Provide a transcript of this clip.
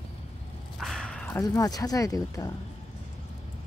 아, 아줌마 찾아야 되겠다.